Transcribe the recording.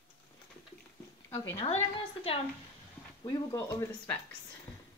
Okay, now that I'm gonna sit down, we will go over the specs.